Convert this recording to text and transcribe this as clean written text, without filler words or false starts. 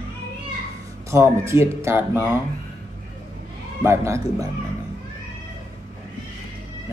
ធម្មជាតិកើតមកបែបណាគឺបែបហ្នឹងហើយ។